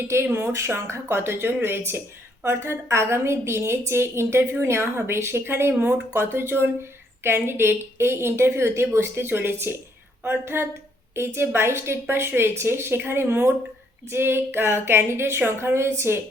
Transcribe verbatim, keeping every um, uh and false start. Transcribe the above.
এর মোট সংখ্যা কতজন রয়েছে, অর্থাৎ আগামী দিনে যে ইন্টারভিউ নেওয়া হবে সেখানে মোট কতজন ক্যান্ডিডেট এই ইন্টারভিউতে বসতে চলেছে। অর্থাৎ এই যে বাইশ টেট পাস রয়েছে, সেখানে মোট যে ক্যান্ডিডেট সংখ্যা রয়েছে।